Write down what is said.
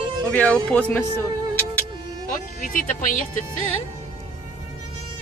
Och vi har på oss mössor. Och vi tittar på en jättefin.